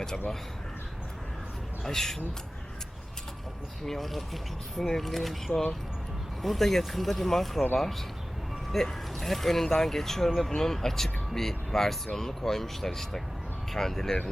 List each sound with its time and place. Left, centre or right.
0.0 s speech: centre
1.9 s speech: centre
3.8 s speech: centre
6.4 s speech: centre